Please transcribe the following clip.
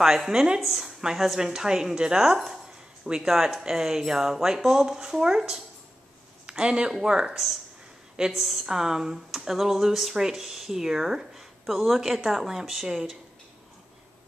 5 minutes. My husband tightened it up. We got a light bulb for it, and it works. It's a little loose right here, but look at that lampshade.